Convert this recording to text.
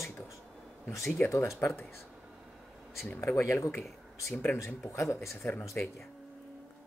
Nos sigue a todas partes. Sin embargo, hay algo que siempre nos ha empujado a deshacernos de ella.